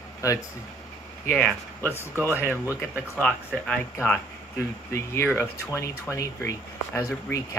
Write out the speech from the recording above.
Let's go ahead and look at the clocks that I got through the year of 2023 as a recap.